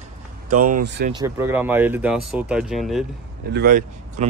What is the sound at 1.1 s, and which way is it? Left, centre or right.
Speech, centre.